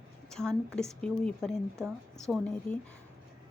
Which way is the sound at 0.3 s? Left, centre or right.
Centre.